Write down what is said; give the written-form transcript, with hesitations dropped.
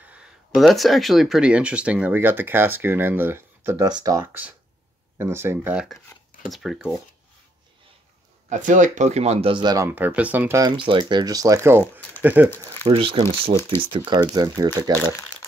But that's actually pretty interesting that we got the Cascoon and the Dustox in the same pack. That's pretty cool. I feel like Pokemon does that on purpose sometimes. Like, they're just like, oh, we're just going to slip these two cards in here together.